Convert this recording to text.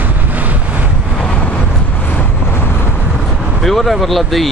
Viewer,